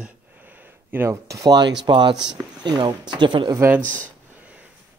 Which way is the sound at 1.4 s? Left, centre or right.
Right.